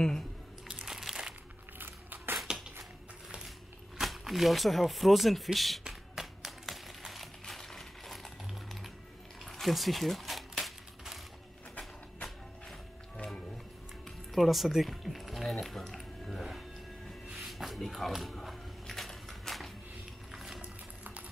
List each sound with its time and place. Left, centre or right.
0.8 s crumpling: centre
1.8 s biting: right
2.3 s a sound: centre
4.0 s speech: centre
5.9 s clapping: centre
7.1 s coin: centre
9.5 s typewriter: centre
13.2 s music: centre
14.0 s music: centre
17.3 s a sound: centre
20.6 s music: right